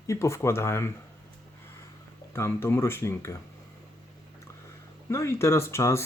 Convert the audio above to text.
I powkładałem tamtą roślinkę. No i teraz czas.